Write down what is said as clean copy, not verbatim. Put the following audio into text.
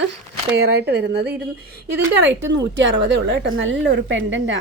പെയറായിട്ട് വരുന്നത്. ഇതിന്റെ റേറ്റ് 160 ഉള്ളൂ കേട്ടോ. നല്ലൊരു പെൻഡന്റ്.